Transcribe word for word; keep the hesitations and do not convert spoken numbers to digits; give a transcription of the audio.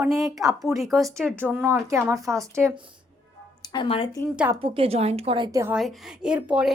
অনেক আপু রিকোয়েস্টের জন্য আর কি আমার ফার্স্টে মানে তিনটা আপুকে জয়েন্ট করাইতে হয়, এরপরে।